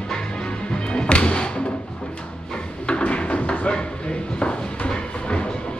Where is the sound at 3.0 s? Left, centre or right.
Left.